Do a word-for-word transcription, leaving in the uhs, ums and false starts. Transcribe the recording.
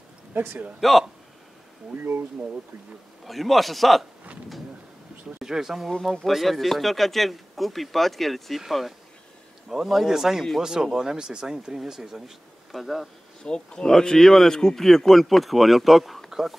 Eksira? Ja. Uj, ja uzma ovako je. Pa ima se sad. Što ti čovjek samo odmah u posao ide Pa jeste sa njim. isto kad čovjek kupi patke ili cipale. Ma odmah ide sa njim posao, ba ne misli sa njim tri mjeseca ništa. Pa da. Sokoli. Znači, Ivane, skuplji je konj potkovan, jel tako? Kako?